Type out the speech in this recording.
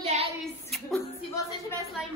Mulheres. Se você estivesse lá em